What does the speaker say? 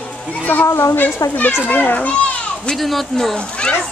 So how long do you expect people to be here? We do not know.